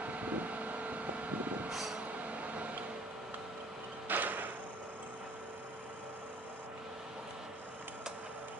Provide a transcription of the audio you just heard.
(no speech)